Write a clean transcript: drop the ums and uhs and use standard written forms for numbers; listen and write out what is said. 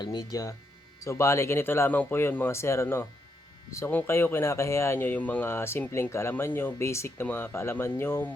Media. So bale, ganito lamang po yun, mga sir, ano. So kung kayo kinakahiya nyo yung mga simpleng kaalaman nyo, basic na mga kaalaman nyo,